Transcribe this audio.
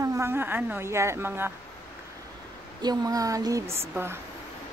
Mga ano, ya, yung mga leaves ba?